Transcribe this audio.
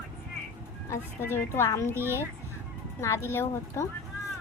আজকে যেহেতু আম দিয়ে না দিলেও হতো।